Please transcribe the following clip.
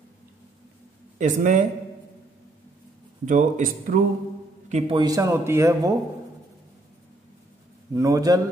इसमें जो स्प्रू की पोजीशन होती है वो नोजल